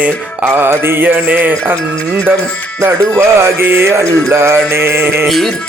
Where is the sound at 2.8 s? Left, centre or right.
Right.